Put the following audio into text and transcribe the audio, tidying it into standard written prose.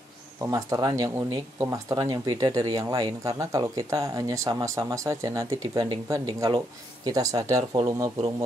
Pemasteran yang unik, pemasteran yang beda dari yang lain, karena kalau kita hanya sama-sama saja nanti dibanding-banding, kalau kita sadar volume burung